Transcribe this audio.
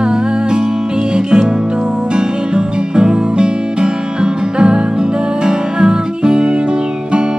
May gintong niluko ang tanging dalangin.